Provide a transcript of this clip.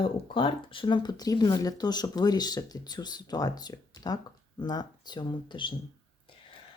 У карт, що нам потрібно для того, щоб вирішити цю ситуацію, так, на цьому тижні.